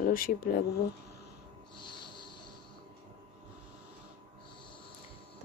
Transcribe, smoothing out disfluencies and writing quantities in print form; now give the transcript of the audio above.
Shape রাখবো।